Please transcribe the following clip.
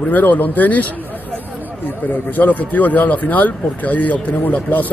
Primero lawn tenis, pero el principal objetivo es llegar a la final porque ahí obtenemos la plaza.